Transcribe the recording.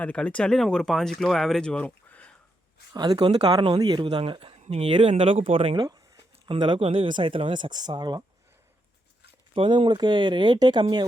அது கழிச்சாலே நமக்கு ஒரு 5 கிலோ ஆவரேஜ் வரும். அதுக்கு வந்து காரணம் வந்து எருவு தாங்க. நீங்கள் எரு எந்த அளவுக்கு போடுறீங்களோ அந்த அளவுக்கு வந்து விவசாயத்தில் வந்து சக்ஸஸ் ஆகலாம். இப்போ வந்து உங்களுக்கு ரேட்டே கம்மியாக.